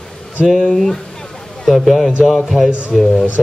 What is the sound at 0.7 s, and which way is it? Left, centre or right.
Speech, centre.